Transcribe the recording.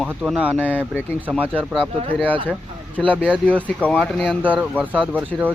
મહત્વના અને બ્રેકિંગ સમાચાર પ્રાપ્ત થઈ રહ્યા છે. છેલ્લા 2 દિવસથી કવાંટની અંદર વરસાદ વરસી રહ્યો.